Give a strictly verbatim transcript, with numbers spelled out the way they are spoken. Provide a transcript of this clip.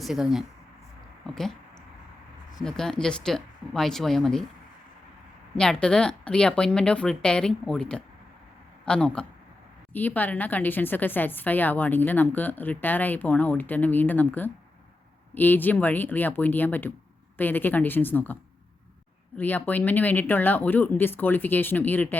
ചെയ്തത് ഞാൻ. ഓക്കെ, ഇതൊക്കെ ജസ്റ്റ് വായിച്ചു പോയാൽ മതി. ഇനി അടുത്തത് re appointment of retiring auditor, അത് നോക്കാം. ഈ പറയുന്ന കണ്ടീഷൻസൊക്കെ സാറ്റിസ്ഫൈ ആവുകയാണെങ്കിൽ നമുക്ക് റിട്ടയർ ആയി പോണ ഓഡിറ്ററിനെ വീണ്ടും നമുക്ക് A G M വഴി റീ അപ്പോയിൻറ്റ് ചെയ്യാൻ പറ്റും. അപ്പോൾ ഏതൊക്കെ കണ്ടീഷൻസ് നോക്കാം. റീ അപ്പോയിൻമെൻറ്റിന് വേണ്ടിയിട്ടുള്ള ഒരു ഡിസ്ക്വാളിഫിക്കേഷനും ഈ റിട്ടയർ.